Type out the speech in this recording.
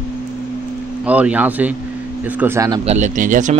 और यहाँ से इसको साइन अप कर लेते हैं। जैसे।